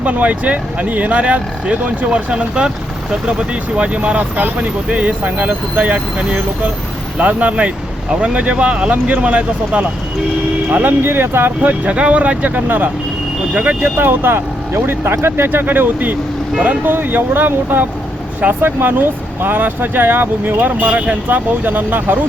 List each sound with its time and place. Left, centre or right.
0.0 s speech: right
10.7 s speech: right
11.6 s speech: right
13.5 s speech: right
13.8 s speech: right
15.4 s speech: right